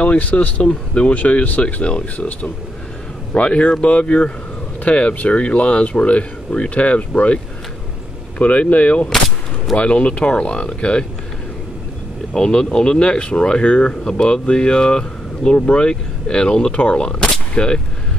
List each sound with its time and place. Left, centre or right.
0.0 s speech: left
0.6 s speech: left
8.4 s speech: left
12.4 s speech: left
17.0 s speech: centre